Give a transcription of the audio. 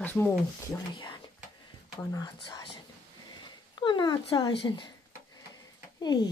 Munkki oli jäänyt. Kanat sai sen. Kanat sai sen. Ei.